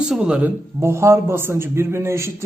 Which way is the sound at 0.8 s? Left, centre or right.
Right.